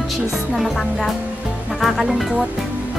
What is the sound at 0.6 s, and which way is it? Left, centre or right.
Speech, centre.